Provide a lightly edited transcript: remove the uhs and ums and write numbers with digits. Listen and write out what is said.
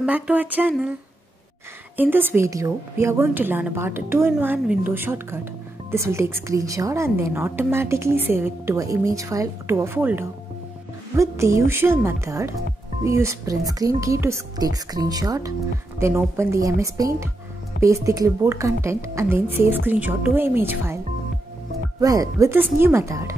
Back to our channel. In this video, we are going to learn about a 2-in-1 window shortcut. This will take screenshot and then automatically save it to an image file to a folder. With the usual method, we use PrintScreen key to take screenshot, then open the MS Paint, paste the clipboard content and then save screenshot to an image file. Well, with this new method,